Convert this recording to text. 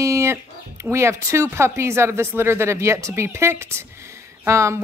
We have 2 puppies out of this litter that have yet to be picked.